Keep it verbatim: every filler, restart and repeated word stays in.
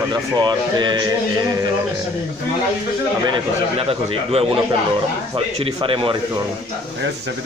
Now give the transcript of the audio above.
Squadra forte e va bene così, è andata così, due a uno per loro. Vabbè, ci rifaremo al ritorno. Ragazzi, sapete.